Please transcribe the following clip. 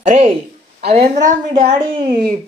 అరే అదేంద్రా మీ డాడీ?